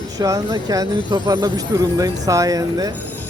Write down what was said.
Şu anda kendimi toparlamış durumdayım sayende.